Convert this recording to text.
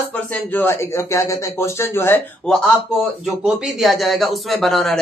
10% जो है क्या कहते हैं क्वेश्चन जो है वो आपको जो कॉपी दिया जाएगा उसमें बनाना।